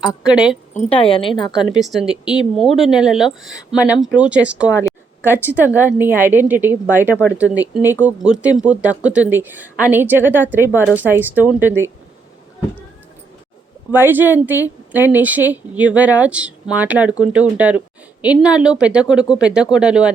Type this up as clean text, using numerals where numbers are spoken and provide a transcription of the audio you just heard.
అక్కడే ఉంటాయని నాకు అనిపిస్తుంది. ఈ 3 నెలల్లో మనం ప్రూవ్ చేసుకోవాలి. ఖచ్చితంగా నీ ఐడెంటిటీ బయటపడుతుంది, నీకు గుర్తింపు దక్కుతుంది అని జగదాత్రి భరోసా ఇస్తూ ఉంటుంది. వైజయంతి, నిషి, యువరాజ్ మాట్లాడుకుంటూ ఉంటారు. ఇన్నాళ్ళు పెద్ద కొడుకు పెద్ద కోడలు అని.